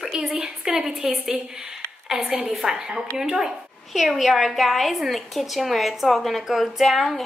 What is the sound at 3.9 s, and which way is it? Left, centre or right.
A woman's voice, centre.